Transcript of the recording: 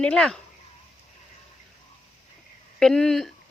อีกแล้ว เป็น